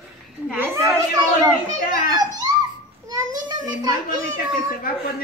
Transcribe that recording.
Y está bien bonita. Y más bonita que se va a poner.